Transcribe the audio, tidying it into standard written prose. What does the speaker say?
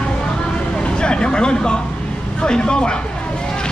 现在200块两包，蒜两包完。